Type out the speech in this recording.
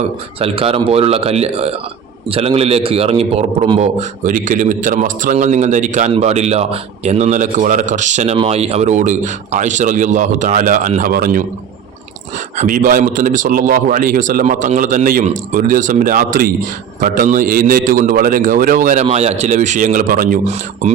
സൽക്കാരം പോലുള്ള സ്ഥലങ്ങളിലേക്ക് ഇറങ്ങി പുറപ്പെടുമ്പോൾ ഒരിക്കലും ഇത്തരം വസ്ത്രങ്ങൾ നിങ്ങൾ ധരിക്കാൻ പാടില്ല എന്ന നിലക്ക് വളരെ കർശനമായി അവരോട് ആയിഷ റളിയല്ലാഹു തആല അൻഹ പറഞ്ഞു. ഹബീബായ മുത്തുനബി സല്ലല്ലാഹു അലൈഹി വസല്ലമ തങ്ങൾ തന്നെയും ഒരു ദിവസം രാത്രി പെട്ടെന്ന് എഴുന്നേറ്റുകൊണ്ട് വളരെ ഗൗരവകരമായ ചില വിഷയങ്ങൾ പറഞ്ഞു.